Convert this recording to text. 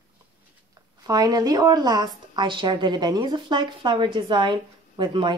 Finally or last, I share the Lebanese flag flower design with my